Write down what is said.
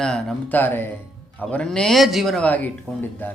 ನಂಬ್ತಾರೆ, ಅವರನ್ನೇ ಜೀವನವಾಗಿ ಇಟ್ಕೊಂಡಿದ್ದಾರೆ.